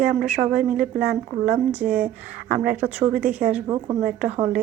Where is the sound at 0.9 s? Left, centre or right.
Right.